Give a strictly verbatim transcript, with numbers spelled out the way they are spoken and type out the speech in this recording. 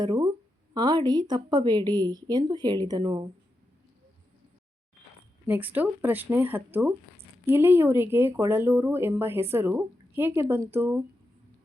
ಆಡಿ ತಪ್ಪಬೇಡಿ ಎಂದು ಹೇಳಿದನು. ನೆಕ್ಸ್ಟು ಪ್ರಶ್ನೆ ಹತ್ತು, ಇಲಿಯೂರಿಗೆ ಕೊಳಲೂರು ಎಂಬ ಹೆಸರು ಹೇಗೆ ಬಂತು?